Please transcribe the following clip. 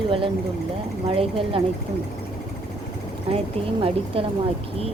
வளர்ந்துள்ள மலைகள் அனைத்தையும் அடித்தளமாக்கி.